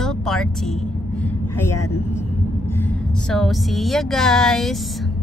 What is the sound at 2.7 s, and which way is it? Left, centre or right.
Speech, centre.